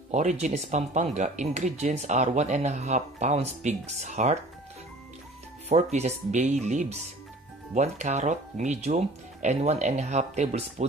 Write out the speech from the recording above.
Origin is Pampanga. Ingredients are 1.5 pounds pig's heart, 4 pieces bay leaves, 1 carrot medium, and 1.5 tablespoon.